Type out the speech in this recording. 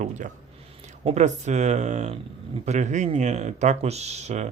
Грудях. Образ берегині також.